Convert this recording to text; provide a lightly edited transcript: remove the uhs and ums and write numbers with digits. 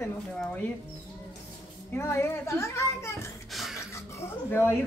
No se va a oír. Y no, ahí está. Se va a ir.